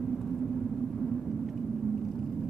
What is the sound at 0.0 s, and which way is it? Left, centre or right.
Vehicle, centre.